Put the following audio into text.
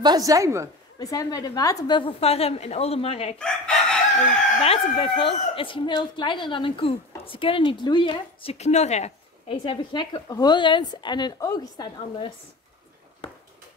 Waar zijn we? We zijn bij de Waterbuffelfarm in Oldemark. Een waterbuffel is gemiddeld kleiner dan een koe. Ze kunnen niet loeien, ze knorren. En ze hebben gekke horens en hun ogen staan anders.